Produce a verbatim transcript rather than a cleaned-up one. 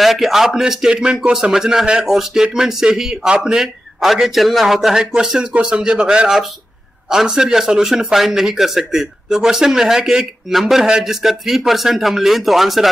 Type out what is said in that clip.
है कि आपने स्टेटमेंट को समझना है और स्टेटमेंट से ही आपने आगे चलना होता है। क्वेश्चन को समझे बगैर आप आंसर या सॉल्यूशन फाइंड नहीं कर सकते। तो क्वेश्चन में है कि एक नंबर है जिसका थ्री परसेंट हम लें तो आंसर।